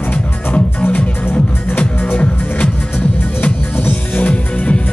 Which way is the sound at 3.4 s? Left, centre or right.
Left.